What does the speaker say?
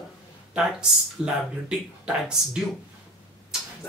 Tax liability, tax due.